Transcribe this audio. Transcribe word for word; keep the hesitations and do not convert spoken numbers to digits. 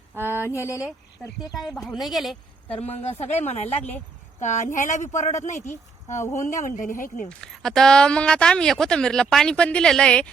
अं, नेलेले, तर ते काय भाव नाही गेले. तर मग सगळे म्हणायला लागले का न्यायला बी परवडत नाही ती, अं, होऊन द्या म्हणते, हाय की नाही? आता मग आता आम्ही या कोथिंबीरला पाणी पण दिलेलं आहे.